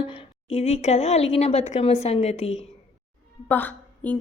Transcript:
ఇది కదా అలిగిన బతుకమ్మ సంగతి. బా.